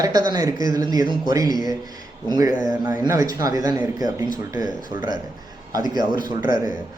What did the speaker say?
கரெக்டாக தானே இருக்குது, இதுலேருந்து எதுவும் குறையிலையே, உங்கள் நான் என்ன வச்சுனோ அதே தானே இருக்குது அப்படின்னு சொல்லிட்டு சொல்கிறாரு. அதுக்கு அவர் சொல்கிறாரு,